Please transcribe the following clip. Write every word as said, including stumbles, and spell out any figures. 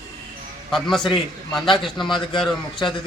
పద్మశ్రీ మందా కృష్ణమాదిగ గారు ముఖ్య అతిథి.